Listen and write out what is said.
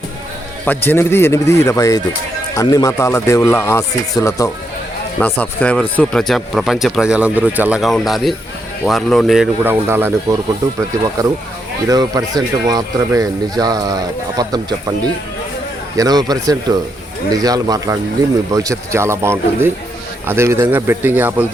18/8/25. అన్ని మతాల దేవుళ్ళ ఆశీస్సులతో నా సబ్స్క్రైబర్స్, ప్రపంచ ప్రజలందరూ చల్లగా ఉండాలి, వారిలో నేను కూడా ఉండాలని కోరుకుంటూ ప్రతి ఒక్కరూ 20% మాత్రమే అబద్ధం చెప్పండి, 80% నిజాలు మాట్లాడండి. మీ భవిష్యత్తు చాలా బాగుంటుంది. అదేవిధంగా బెట్టింగ్ యాప్లతో.